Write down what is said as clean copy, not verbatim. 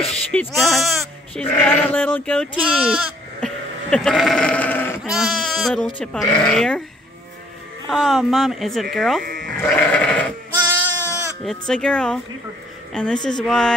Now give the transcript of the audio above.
She's got a little goatee. And a little tip on her ear. Oh, Mom, is it a girl? It's a girl. And this is why.